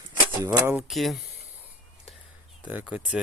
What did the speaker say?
Сівалки. Так, оце.